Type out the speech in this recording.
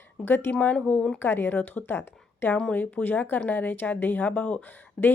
गतिमान होऊन कार्यरत होतात. त्यामुळे पूजा करणाऱ्याच्या.